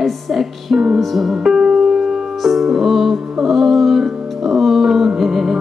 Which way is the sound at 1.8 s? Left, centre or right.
Centre.